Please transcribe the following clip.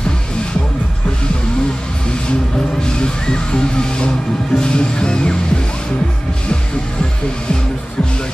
Im Traum, Baby, bei mir. Ich will nicht in die Augen, ich will keine Bitches. Jacke verliere mich in der.